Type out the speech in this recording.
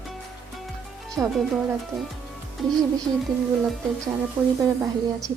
শবে বরাতে বিশেষ বিশেষ দিনগুলোতে যারা পরিবারের বাইরে আছি।